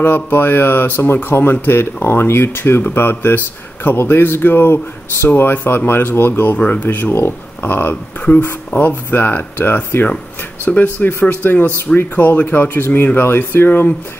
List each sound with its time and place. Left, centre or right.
0.0 s speech: left
6.5 s speech: left
7.9 s speech: left
8.5 s speech: left
10.7 s speech: left
11.1 s speech: left
11.5 s speech: left
12.0 s speech: left
12.4 s speech: left